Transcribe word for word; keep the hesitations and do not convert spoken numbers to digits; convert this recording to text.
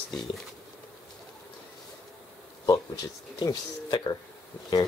The book, which is seems thicker here.